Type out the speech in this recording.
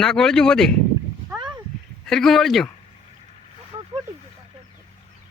નાક વળજ્યું બધી? હરખું વળજ્યું. ફૂટી ગયું.